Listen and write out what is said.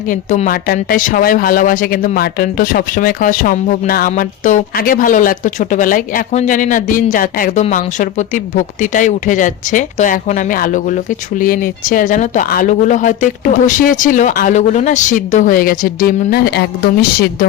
কিন্তু মাটনটাই সবাই ভালোবাসে, কিন্তু মাটন তো সবসময় খাওয়া সম্ভব না। আমার তো আগে ভালো লাগতো ছোটবেলায়, এখন জানি না দিন যা একদম মাংসর প্রতি ভক্তিটাই উঠে যাচ্ছে। তো এখন আমি আলুগুলোকে ছুলিয়ে নিচ্ছি। আর জানো তো আলুগুলো হয়তো একটু বসিয়েছিল, আলুগুলো না সিদ্ধ হয়ে গেছে, ডিম না একদমই সিদ্ধ।